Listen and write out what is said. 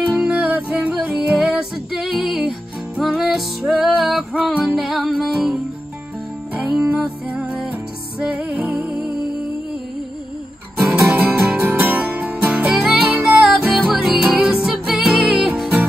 Ain't nothing but yesterday. One less truck rolling down Main. Ain't nothing left to say. It ain't nothing what it used to be.